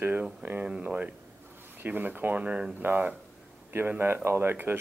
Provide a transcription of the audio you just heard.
Too, and like keeping the corner and not giving that all that cushion.